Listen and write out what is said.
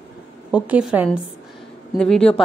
Okay friends, இந்த video.